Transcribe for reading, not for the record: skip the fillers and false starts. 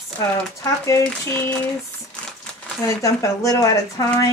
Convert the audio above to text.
Of taco cheese. I'm going to dump a little at a time.